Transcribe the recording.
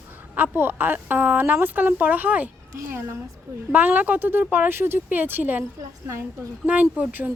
আপু, নামাজ কালাম পড়া হয়? হ্যাঁ, নামাজ পড়ি। বাংলা কতদূর পড়ার সুযোগ পেয়েছিলেন? ক্লাস 9 পর্যন্ত। 9 পর্যন্ত।